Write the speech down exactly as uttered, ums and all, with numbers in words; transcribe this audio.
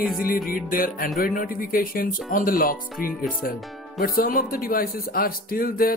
Easily read their Android notifications on the lock screen itself. But some of the devices are still there.